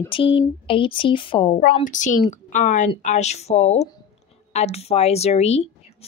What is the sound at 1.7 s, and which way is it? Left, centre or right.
A woman's voice, left.